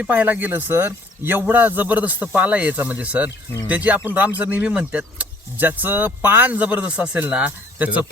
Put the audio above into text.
पाहायला गेलं सर, एवढा जबरदस्त पाला यायचा म्हणजे सर, त्याची आपण राम सर नेहमी म्हणतात, ज्याचं पान जबरदस्त असेल ना त्याचं.